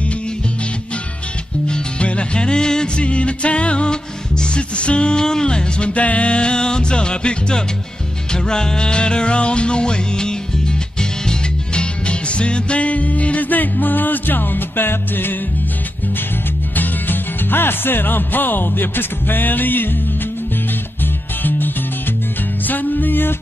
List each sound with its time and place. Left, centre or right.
1.7 s music: left
5.9 s music: left
16.7 s speech: left
21.4 s music: left